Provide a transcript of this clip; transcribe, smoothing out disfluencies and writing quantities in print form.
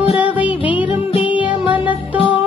உறவை விரும்பிய மனத்தோடு.